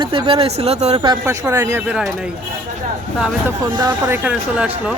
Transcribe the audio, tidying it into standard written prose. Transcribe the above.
বেরোইছিল তো ওর প্যাম্পাস পরায় নিয়ে বেরোয় নাই, তো আমি তো ফোন দেওয়ার পর এখানে চলে আসলো।